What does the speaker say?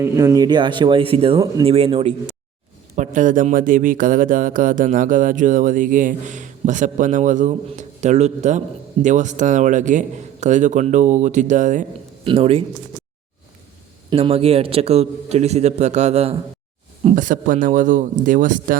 ನೀಡಿ ಆಶೀರ್ವದಿಸಿದರು. ನೀವೇ ನೋಡಿ. ಪಟ್ಟದಮ್ಮ ದೇವಿ ಕರಗಧಾರಕರಾದ ನಾಗರಾಜುರವರಿಗೆ ಬಸಪ್ಪನವರು ತಳ್ಳುತ್ತಾ ದೇವಸ್ಥಾನದ ಒಳಗೆ ಕರೆದುಕೊಂಡು ಹೋಗುತ್ತಿದ್ದಾರೆ ನೋಡಿ. ನಮಗೆ ಅರ್ಚಕರು ತಿಳಿಸಿದ ಪ್ರಕಾರ ಬಸಪ್ಪನವರು ದೇವಸ್ಥಾನ.